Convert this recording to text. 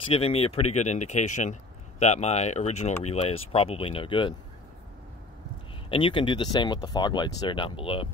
It's giving me a pretty good indication that my original relay is probably no good. And you can do the same with the fog lights there down below.